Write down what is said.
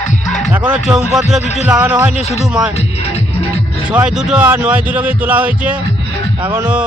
এখনও চোঙপত্র কিছু লাগানো হয়নি, শুধু 6 দুটো আর 9 দুটোকেই তোলা হয়েছে এখনও।